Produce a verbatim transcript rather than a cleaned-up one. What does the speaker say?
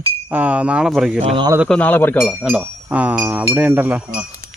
ആ, നാളെ പറിക്കില്ല. നാളെ ഇതൊക്കെ നാളെ പറിക്കാനുള്ള കണ്ടോ. ആ, അവിടെ ഉണ്ടല്ലോ. ആ.